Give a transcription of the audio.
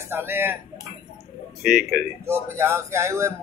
मसाले हैं। ठीक है जी। जो पंजाब से आए हुए।